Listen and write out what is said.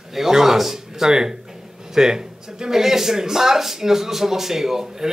Llegó Mars. Está bien. Sí. Septiembre Él es 23. Mars y nosotros somos Ego.